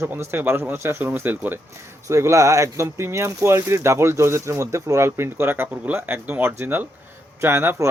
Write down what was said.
50 থেকে 1250 টাকা শোরুমে সেল করে। সো এগুলা একদম প্রিমিয়াম কোয়ালিটির ডাবল জর্জেটের মধ্যে ফ্লোরাল প্রিন্ট করা কাপড়গুলো, একদম অরিজিনাল চায়না।